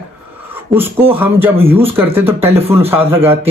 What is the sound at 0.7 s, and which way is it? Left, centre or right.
Speech, centre.